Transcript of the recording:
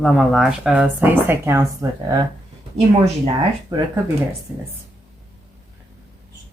Lamalar, sayı sekansları, emojiler bırakabilirsiniz.